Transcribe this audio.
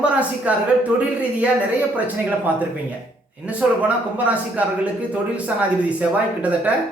கும்பராசிக்காரர்கள் தொழில் ரீதியாக நிறைய பிரச்சனைகளை பார்த்துருப்பீங்க. என்ன சொல்ல போனால் கும்பராசிக்காரர்களுக்கு தொழில் ஸ்தானாதிபதி செவ்வாய் கிட்டத்தட்ட